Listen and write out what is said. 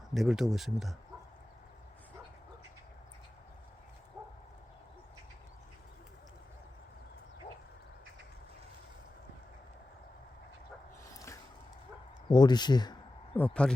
내버려 두고 있습니다. 5월 28일.